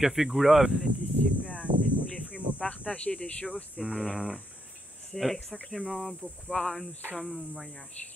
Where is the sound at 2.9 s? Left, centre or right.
Left.